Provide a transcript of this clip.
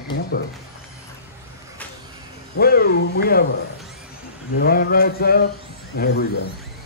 Amber. Whoa, we have your line rights up. There we go.